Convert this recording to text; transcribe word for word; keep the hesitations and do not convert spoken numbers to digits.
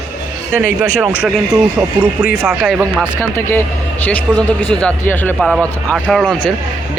এই পাশের অংশটা কিন্তু পুরোপুরি ফাঁকা এবং মাঝখান থেকে শেষ পর্যন্ত কিছু যাত্রী আসলে পারাবত আঠারো লঞ্চের।